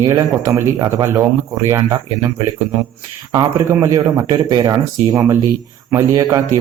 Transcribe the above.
നീളം കൊത്തമല്ലി അഥവാ long coriander എന്നും വിളിക്കുന്നു. ആഫ്രിക്കൻ മല്ലിയുടെ മറ്റൊരു പേരാണ് സീമമല്ലി. മല്ലിയേക്കാൾ.